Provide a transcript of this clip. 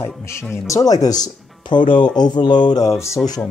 Type machine. Sort of like this proto overload of social